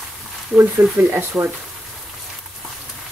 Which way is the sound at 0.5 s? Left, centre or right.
Centre.